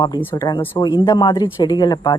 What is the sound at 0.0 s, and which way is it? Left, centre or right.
A woman's voice, centre.